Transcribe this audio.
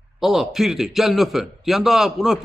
Allah pirdir, gəlin öpün. Deyəndə bunu öpün.